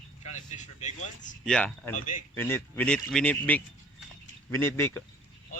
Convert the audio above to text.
Trying to fish for big ones? Yeah. How big? We need big. Oh.